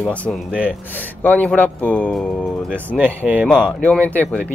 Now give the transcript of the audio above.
ますんで、ガーニーフラップですね、まあ、両面テープでピ